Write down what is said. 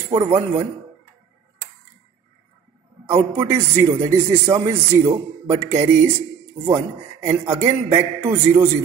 For 1 1, output is 0, that is the sum is 0, but carry is 1, and again back to 0 0.